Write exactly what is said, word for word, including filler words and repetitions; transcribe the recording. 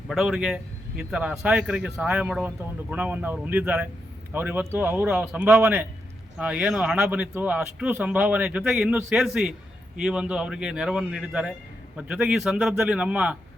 ಬಡವರಿಗೆ, ಈ ಥರ ಅಸಹಾಯಕರಿಗೆ ಸಹಾಯ ಮಾಡುವಂಥ ಒಂದು ಗುಣವನ್ನು ಅವರು ಹೊಂದಿದ್ದಾರೆ. ಅವರು ಇವತ್ತು ಅವರ ಸಂಭಾವನೆ ಆ, ಏನು ಹಣ ಬಂದಿತ್ತು, ಅಷ್ಟು ಸಂಭಾವನೆ ಜೊತೆಗೆ ಇನ್ನೂ ಸೇರಿಸಿ ಈ ಒಂದು ಅವರಿಗೆ ನೆರವನ್ನು ನೀಡಿದ್ದಾರೆ. ಮತ್ತು ಜೊತೆಗೆ ಈ ಸಂದರ್ಭದಲ್ಲಿ ನಮ್ಮ.